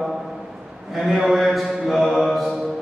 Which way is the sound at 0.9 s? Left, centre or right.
Centre.